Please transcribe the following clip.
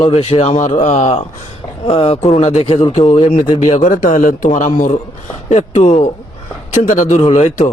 ভালোবেসে আমার করোনা দেখে যদি কেউ এমনিতে বিয়ে করে তাহলে তোমার আম্মুর একটু চিন্তাটা দূর হলো, এই তো।